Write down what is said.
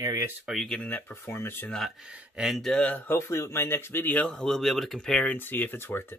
Airius, are you getting that performance or not? And hopefully with my next video, I will be able to compare and see if it's worth it.